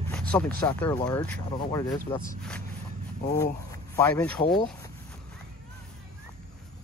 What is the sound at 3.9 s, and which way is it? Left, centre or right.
Speech, centre.